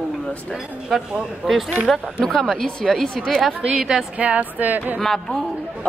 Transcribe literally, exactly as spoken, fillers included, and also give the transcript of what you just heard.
Godt brød. Det er sgu lækkert. Nu kommer Isi, og Isi, det er Fridas kæreste. Mabu.